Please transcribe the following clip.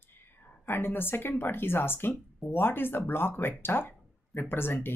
And in the second part, he's asking what is the block vector representation.